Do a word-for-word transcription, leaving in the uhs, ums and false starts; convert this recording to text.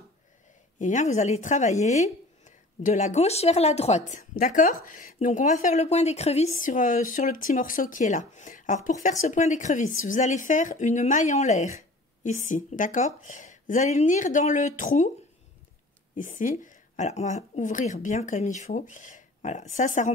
Eh bien, vous allez travailler de la gauche vers la droite, d'accord? Donc, on va faire le point d'écrevisse sur, euh, sur le petit morceau qui est là. Alors, pour faire ce point d'écrevisse, vous allez faire une maille en l'air, ici, d'accord? Vous allez venir dans le trou, ici. Voilà, on va ouvrir bien comme il faut. Voilà, ça, ça